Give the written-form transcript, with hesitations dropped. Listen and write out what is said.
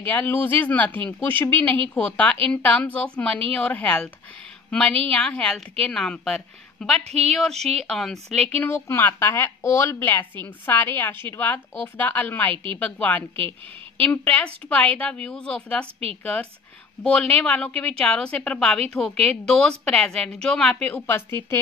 गया, loses nothing, कुछ भी नहीं खोता, in terms of money और हेल्थ, मनी या हेल्थ के नाम पर। But he or she earns, लेकिन वो कमाता है, ऑल ब्लेसिंग, सारे आशीर्वाद, of the Almighty, भगवान के। Impressed by the views of the speakers, बोलने वालों के विचारों से प्रभावित होके, those present, जो वहाँ पे उपस्थित थे।